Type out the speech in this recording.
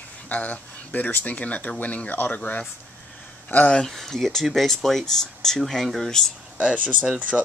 Bidders thinking that they're winning your autograph. You get two base plates, two hangers, an extra set of truck.